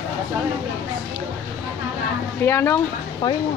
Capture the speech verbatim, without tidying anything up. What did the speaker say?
Pianong, poin.